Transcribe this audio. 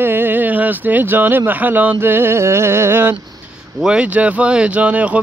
hestê canê me helandin. Wey cefayê canê xwe.